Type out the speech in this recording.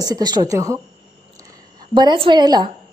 रसिक श्रोते हो, बऱ्याच वेळेला.